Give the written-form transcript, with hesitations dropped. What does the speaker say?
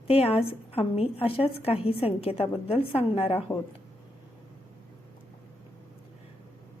ते आज आम्ही अशाच काही संकेताबद्दल सांगणार आहोत.